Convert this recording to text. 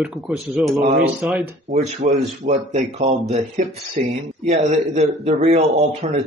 Koji se zove Lower East Side. Which was what they called the hip scene. Yeah, the real alternative.